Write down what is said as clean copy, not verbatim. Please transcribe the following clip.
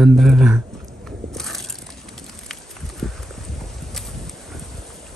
Anda.